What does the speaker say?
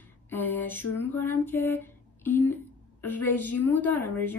شروع می‌کنم که این رژیمو دارم، رژیم.